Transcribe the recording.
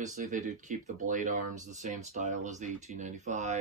Obviously, they did keep the blade arms the same style as the 1895.